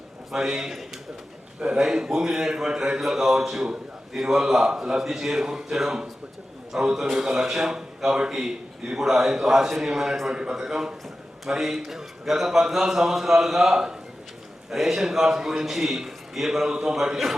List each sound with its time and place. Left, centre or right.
0.3 s a man's voice: centre